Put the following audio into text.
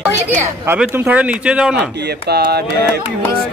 अबे तुम थोड़ा नीचे जाओ ना।